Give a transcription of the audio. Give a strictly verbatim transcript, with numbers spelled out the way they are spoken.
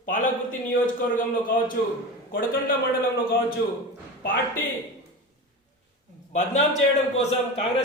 పాలకుర్తి నియోజకవర్గంలో కావచ్చు, కొడకండ్ల మండలంలో కావచ్చు, పార్టీ బద్నాం చేయడం కోసం కాంగ్రెస్.